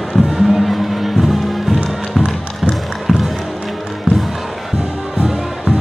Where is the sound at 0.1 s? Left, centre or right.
Centre.